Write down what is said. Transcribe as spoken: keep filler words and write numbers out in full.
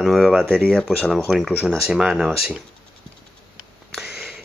Nueva batería, pues a lo mejor incluso una semana o así.